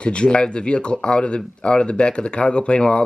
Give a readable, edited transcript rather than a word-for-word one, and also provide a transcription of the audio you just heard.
To drive the vehicle out of the back of the cargo plane while